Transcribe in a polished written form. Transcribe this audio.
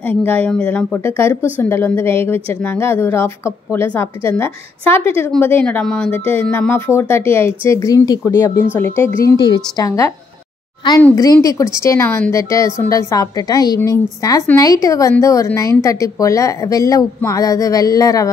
வெங்காயம் இதெல்லாம் போட்டு கருப்பு சுண்டல் வந்து வேக வச்சுருந்தாங்க. அது ஒரு ஆஃப் கப் போல் சாப்பிட்டுட்டு இருந்தேன். சாப்பிட்டுட்டு இருக்கும்போதே என்னோடய அம்மா வந்துட்டு, இந்த அம்மா 4:30 ஆயிடுச்சு, க்ரீன் டீ குடி அப்படின்னு சொல்லிட்டு க்ரீன் டீ வச்சுட்டாங்க. And green tea குடிச்சிட்டே நான் வந்துட்டு சுண்டல் சாப்பிட்டுட்டேன். Evening snacks. Night வந்து ஒரு 9:30 போல் வெள்ளை உப்புமா, அதாவது வெள்ளை ரவை.